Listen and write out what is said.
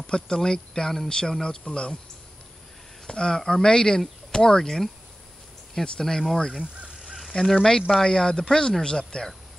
Put the link down in the show notes below. Are made in Oregon, hence the name Oregon, and they're made by the prisoners up there.